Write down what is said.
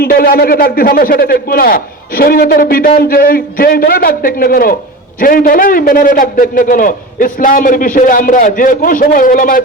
দলে আমাকে ডাক দিচ্ছে আমরা সেটা দেখবো না। শরীয়তের বিধান যেই দলে ডাক দেখ না কেন, যেই দলেই ব্যানারে ডাক দেখ না কেন, ইসলামের বিষয়ে আমরা যে কোনো সময় ওলামায়ে।